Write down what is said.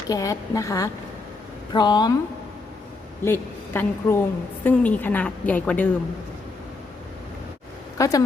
แก๊สนะคะ พร้อม เหล็กกันโครงซึ่งมีขนาดใหญ่กว่าเดิม ก็จะ